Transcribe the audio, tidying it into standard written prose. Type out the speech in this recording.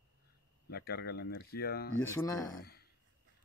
La carga, la energía. Y es una.